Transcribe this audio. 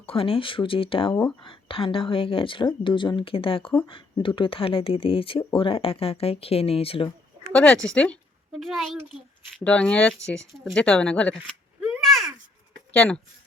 ওখানে সুজিটাও ঠান্ডা হয়ে গেছিলো। দুজনকে দেখো দুটো থালা দিয়ে দিয়েছি, ওরা একা একাই খেয়ে নিয়েছিল। কোথায় যাচ্ছিস তুই? ড্রয়িংয়ে যাচ্ছিস? যেতে হবে না, ঘরে থাক। কেন?